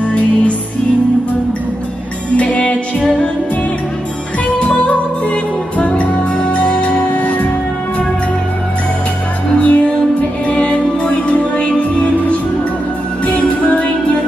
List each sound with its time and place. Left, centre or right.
0.0 s music: left
2.3 s music: left
4.6 s music: left
7.2 s music: left
9.6 s music: left